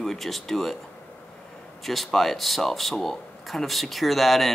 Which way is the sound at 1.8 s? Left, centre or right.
Centre.